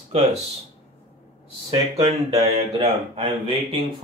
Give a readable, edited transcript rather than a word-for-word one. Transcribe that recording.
Discuss second diagram. I am waiting.